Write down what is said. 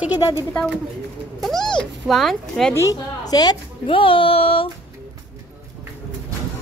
Sige, Daddy, bitawan mo. Dali! One, ready, set, go!